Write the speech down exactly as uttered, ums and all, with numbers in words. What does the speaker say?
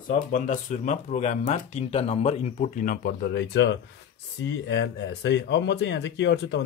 सबभन्दा सुरुमा प्रोग्राममा तिनवटा नम्बर इनपुट लिन पर्दो रहेछ, सिएलएस है। अब म चाहिँ यहाँ चाहिँ के गर्छु त?